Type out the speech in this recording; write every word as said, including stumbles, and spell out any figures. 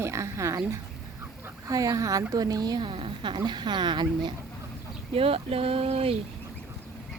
อาหาร ให้อาหารตัวนี้ค่ะ อาหารห่านเนี่ย เยอะเลย